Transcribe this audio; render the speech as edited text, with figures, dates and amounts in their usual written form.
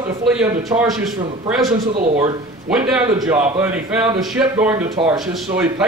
To flee unto Tarshish from the presence of the Lord, went down to Joppa, and he found a ship going to Tarshish, so he paid.